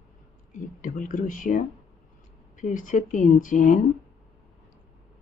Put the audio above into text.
एक double crochet, फिर से 3 चेन।